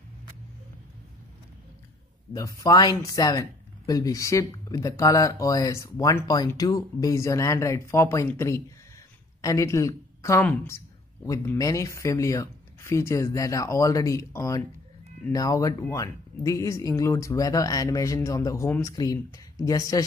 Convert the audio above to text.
The Find 7 will be shipped with the ColorOS 1.2 based on Android 4.3, and it will comes with many familiar features that are already on Nougat 1. These includes weather animations on the home screen, gesture